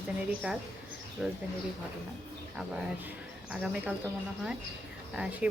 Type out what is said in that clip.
দিনেরই কাজ, রোজ দিনেরই ঘটনা। আবার আগামীকাল তো মনে হয়।